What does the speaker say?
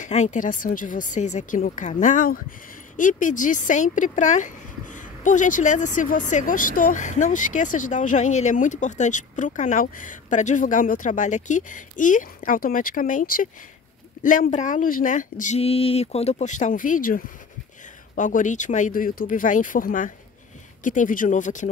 A interação de vocês aqui no canal e pedir sempre pra, por gentileza, se você gostou, não esqueça de dar o joinha, ele é muito importante pro canal, para divulgar o meu trabalho aqui e automaticamente lembrá-los, né, de quando eu postar um vídeo, o algoritmo aí do YouTube vai informar que tem vídeo novo aqui no